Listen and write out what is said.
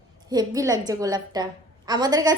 Heavy লাগছে গোলাপটা। আমাদের কাছে।